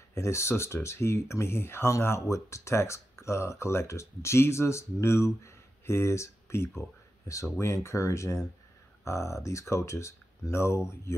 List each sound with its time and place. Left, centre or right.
0.1 s speech: left